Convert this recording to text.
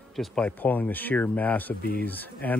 Just by pulling the sheer mass of bees and